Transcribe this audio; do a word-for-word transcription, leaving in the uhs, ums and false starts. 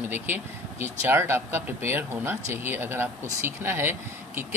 में देखिए ये चार्ट आपका प्रिपेयर होना चाहिए। अगर आपको सीखना है कि।